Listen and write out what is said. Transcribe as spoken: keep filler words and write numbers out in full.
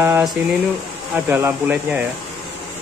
Sini nih ada lampu L E D-nya ya.